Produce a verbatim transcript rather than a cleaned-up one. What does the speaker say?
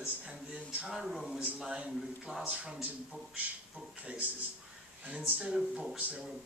And the entire room was lined with glass-fronted book bookcases. And instead of books, there were